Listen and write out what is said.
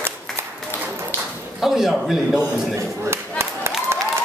How many of y'all really know this nigga for real?